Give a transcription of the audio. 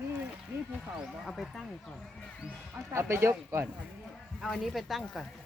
มีภูเขาบ่ เอาไปตั้งก่อน เอาไปยกก่อน เอาอันนี้ไปตั้งก่อน